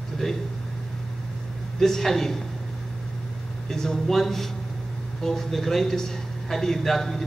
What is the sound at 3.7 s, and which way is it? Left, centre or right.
A man's voice, centre.